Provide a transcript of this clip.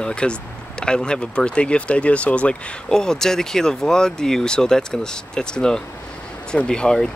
Because I don't have a birthday gift idea, so I was like, oh, I'll dedicate a vlog to you. So it's going to be hard.